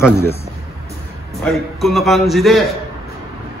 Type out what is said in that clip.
感じです。はい、こんな感じで。